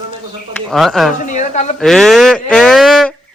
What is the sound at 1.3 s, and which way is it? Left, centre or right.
Speech, centre.